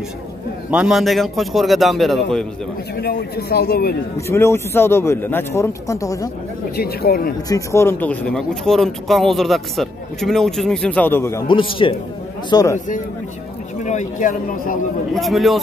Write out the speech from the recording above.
Manman degan qo'chqorga dam beradi qo'yimiz demak. 3 million 300 savdo bo'ldi. 3 million 300 savdo bo'ldi. Necha qorin tuqqan, tog'ajon? 3-qorin. 3-qorin tug'ishi demak. 3 qorin tuqqan, hozirda qisir. 3 million 300 ming so'm savdo bo'lgan. Bunisichi? So'ra. 3 million 2,5 million savdo bo'ldi. 3 million.